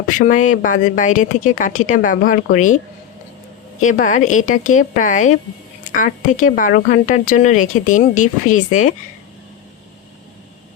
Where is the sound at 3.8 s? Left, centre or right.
Left.